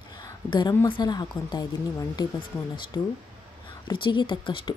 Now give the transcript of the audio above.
ಗರಂ ಮಸಾಲ ಹಾಕ್ಕೊತಾ ಇದ್ದೀನಿ 1 ಟೇಬಲ್ ಸ್ಪೂನಷ್ಟು. ರುಚಿಗೆ ತಕ್ಕಷ್ಟು.